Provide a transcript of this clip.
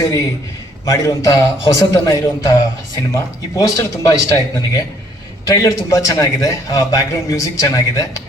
ಸೇರಿ ಮಾಡಿರುವಂಥ ಹೊಸತನ ಇರುವಂಥ ಸಿನಿಮಾ. ಈ ಪೋಸ್ಟರ್ ತುಂಬ ಇಷ್ಟ ಆಯ್ತು ನನಗೆ. ಟ್ರೈಲರ್ ತುಂಬ ಚೆನ್ನಾಗಿದೆ, ಬ್ಯಾಕ್ಗ್ರೌಂಡ್ ಮ್ಯೂಸಿಕ್ ಚೆನ್ನಾಗಿದೆ.